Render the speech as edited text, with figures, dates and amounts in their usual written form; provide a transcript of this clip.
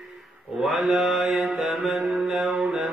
ولا يتمنونه.